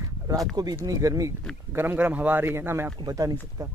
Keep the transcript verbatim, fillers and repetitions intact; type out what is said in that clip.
रात को भी इतनी गर्मी, गरम गरम हवा आ रही है ना, मैं आपको बता नहीं सकता।